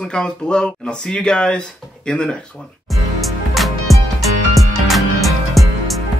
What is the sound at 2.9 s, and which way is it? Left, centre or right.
Music, centre.